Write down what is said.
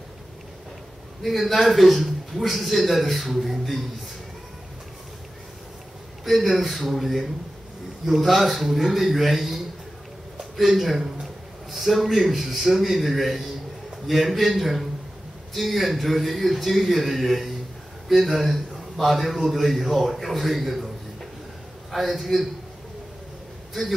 那个 nephesh 不是现在的属灵的意思，变成属灵，有它属灵的原因，变成生命是生命的原因，演变成经院哲学又经学的原因，变成马丁路德以后又是一个东西。哎呀，这就。